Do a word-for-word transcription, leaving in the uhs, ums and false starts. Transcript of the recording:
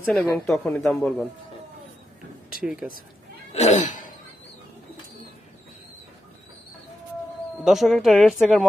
এবং তখনই দাম বলবেন। ঠিক আছে। দর্শক, একটা রেড চেকার।